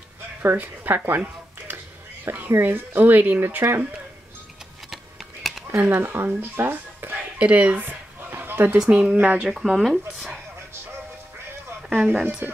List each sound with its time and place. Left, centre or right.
0.4 s speech: right
4.9 s a sound: centre
5.9 s speech: right
7.3 s a sound: right
8.7 s speech: centre
9.1 s speech: right
9.5 s speech: centre
12.1 s speech: right